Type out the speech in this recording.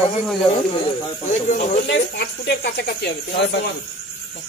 হয়ে যাবে। 5 ফুটের কাছাকাছি হবে। 5.5 ফুট।